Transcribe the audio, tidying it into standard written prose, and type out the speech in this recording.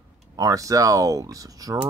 ourselves.